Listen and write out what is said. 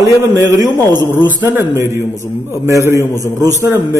Ալիևը Մեղրիում է ուզում, ռուսներն են Մեղրիում ուզում, ռուսները։